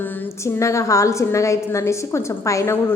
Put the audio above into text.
చిన్నగా హాల్ చిన్నగా అవుతుంది అనేసి కొంచెం పైన కూడా.